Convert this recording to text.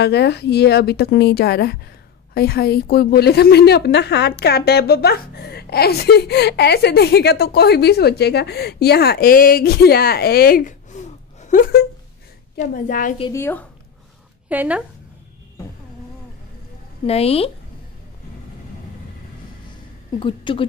आ गया, ये अभी तक नहीं जा रहा है। हाय हाय, कोई बोलेगा मैंने अपना हाथ काटा है बाबा, ऐसे ऐसे देखेगा तो कोई भी सोचेगा यहाँ एक या एक। क्या मजाक है दियो, है ना? नहीं गुच्चू।